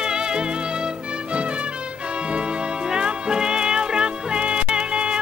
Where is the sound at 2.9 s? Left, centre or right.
Right.